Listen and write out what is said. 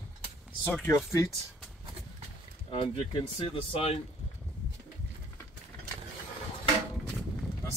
Soak your feet, and you can see the sign.